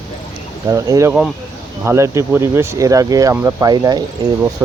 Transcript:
কারণ এইরকম ভালো একটি পরিবেশ এর আগে আমরা পাই নাই। এই বছর।